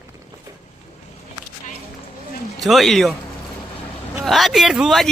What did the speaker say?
જોઈ લ્યો. આ તીર્થ ભુવાજી.